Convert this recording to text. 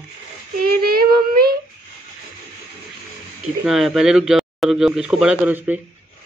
अरे मम्मी। कितना आया? पहले रुक जाओ रुक जाओ, इसको बड़ा करो इस पे।